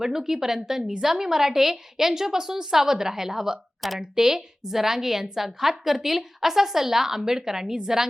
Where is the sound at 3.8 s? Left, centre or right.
Centre.